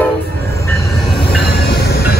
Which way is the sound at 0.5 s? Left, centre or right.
Centre.